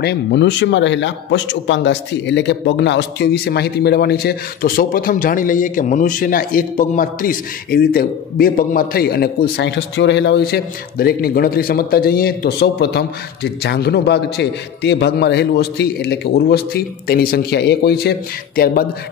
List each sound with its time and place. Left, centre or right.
0.0 s speech: left